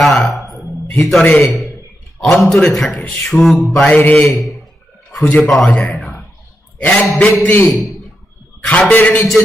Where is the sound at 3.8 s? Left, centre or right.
Left.